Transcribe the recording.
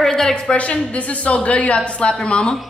Heard that expression? This is so good you have to slap your mama.